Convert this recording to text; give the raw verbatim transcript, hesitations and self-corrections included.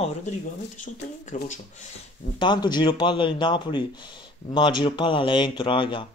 Rodrigo la mette sotto l'incrocio. Intanto giro palla il Napoli, ma giro palla lento, raga.